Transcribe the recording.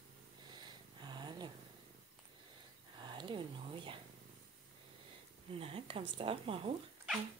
Hallo. Hallo, Noja. Na, kommst du auch mal hoch? Ja.